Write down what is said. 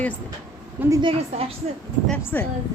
গেছে, কোন দিক দিয়ে গেছে? আসছে, এদিক দিয়ে আসছে।